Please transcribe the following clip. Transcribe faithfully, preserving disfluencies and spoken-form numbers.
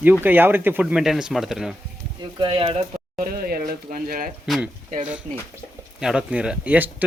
ಇವಕ್ಕೆ ಯಾವ ರೀತಿ ಫುಡ್ ಮೇಂಟೆನೆನ್ಸ್ ಮಾಡ್ತೀರಿ ನೀವು? ಇವಕ್ಕೆ ಎರಡು ಹೊತ್ತು ಎರಡು ಹೊತ್ತು ಗೊಂಜಾಳ. ಹ್ಞೂ ಎರಡು ಹೊತ್ತು ನೀರು. ಎರಡು ಹೊತ್ತು ನೀರು. ಎಷ್ಟು?